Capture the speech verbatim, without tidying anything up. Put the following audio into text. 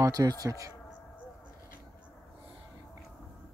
Fatih Öztürk.